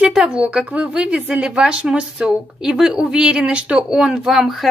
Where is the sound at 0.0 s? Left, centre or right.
Centre.